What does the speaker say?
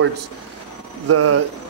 The